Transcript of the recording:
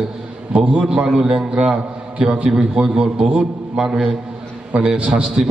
বহুত মানুহ লেংৰা কিবা কিবি হৈ গ'ল, বহুত মানুহে মানে শাস্তি।